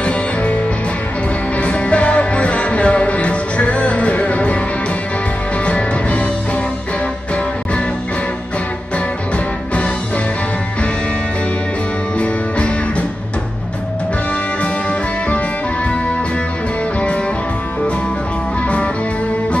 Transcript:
It's about what I know is true.